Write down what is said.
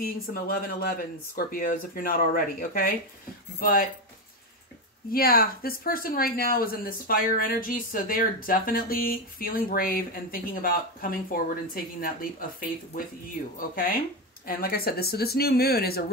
Seeing some 1111 Scorpios if you're not already, okay? But yeah, this person right now is in this fire energy, so they are definitely feeling brave and thinking about coming forward and taking that leap of faith with you, okay? And like I said, this new moon is a